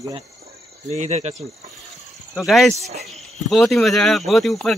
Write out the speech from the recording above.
ले इधर का सुन। तो गाइस बहुत ही मजा आया, बहुत ही ऊपर।